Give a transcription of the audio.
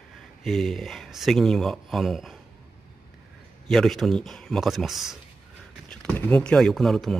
責任は、やる人に任せます。ちょっとね、動きは良くなると思う。